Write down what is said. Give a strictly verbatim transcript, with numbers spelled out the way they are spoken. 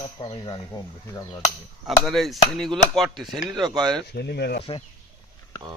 আমি জানি কম বেশি জানলা দিকে। আপনার এই শ্রেণীগুলো করতে শ্রেণী তো কয়? শ্রেণী মেল আছে।